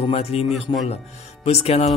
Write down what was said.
Hurmatli mehmonlar, biz kanal.